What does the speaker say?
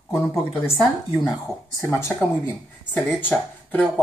Con un poquito de sal y un ajo. Se machaca muy bien. Se le echa 3 o